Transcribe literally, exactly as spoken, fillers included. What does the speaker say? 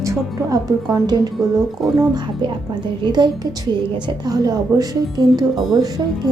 ছোট্ট আপুর কন্টেন্টগুলো কোনোভাবে আপনাদের হৃদয়কে ছুঁয়ে গেছে, তাহলে অবশ্যই কিন্তু অবশ্যই।